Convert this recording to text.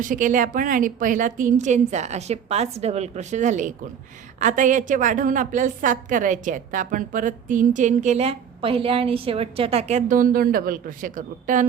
Crochet केले आपण आणि पहिला 3 चेनचा, असे 5 डबल क्रोशे झाले एकूण. आता याचे वाढवून आपल्याला 7 करायचे आहेत, तर आपण परत 3 चेन केल्या, पहिल्या आणि शेवटच्या टाक्यात 2 2 डबल क्रोशे करू. टर्न.